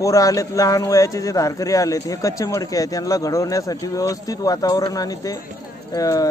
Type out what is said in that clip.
पोरं आलेत, लहान वयाचे जे धारकरी आलेत, हे कच्चे मडके आहेत, त्यांना घडवण्यासाठी व्यवस्थित वातावरण आणि ते.